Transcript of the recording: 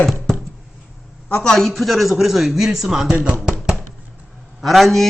아까 if절에서 그래서 will 쓰면 안 된다고. 알았니?